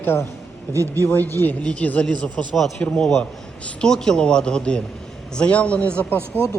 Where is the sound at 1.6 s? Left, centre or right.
Centre.